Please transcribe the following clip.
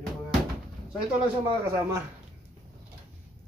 So ito lang siya mga kasama.